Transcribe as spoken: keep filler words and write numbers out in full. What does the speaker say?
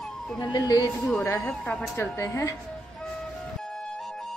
तो मतलब लेट भी हो रहा है, फटाफट चलते हैं।